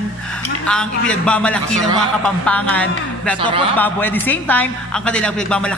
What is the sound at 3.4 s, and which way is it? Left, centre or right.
Speech, centre.